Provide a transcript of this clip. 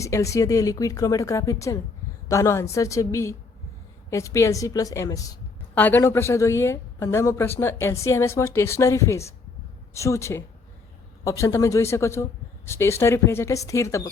LC હતી એ liquid chromatography જ છે ને? તો આનો આન્સર છે બી, HPLC plus MS. આગળનો પ્રશ્ન જોઈએ, 15મો પ્રશ્ન, એલસીએમએસમાં સ્ટેશનરી ફેઝ શું છે? ઓપ્શન તમે જોઈ શકો છો. સ્ટેશનરી ફેઝ એટલે સ્થિર તબક્કો.